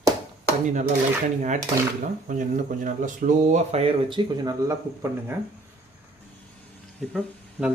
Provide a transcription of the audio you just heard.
தண்ணி நல்லா லைட்டாக நீங்கள் ஆட் பண்ணிக்கலாம். கொஞ்சம் இன்னும் கொஞ்சம் நல்லா ஸ்லோவாக ஃபயர் வச்சு கொஞ்சம் நல்லா குக் பண்ணுங்கள். இப்போ நல்லா.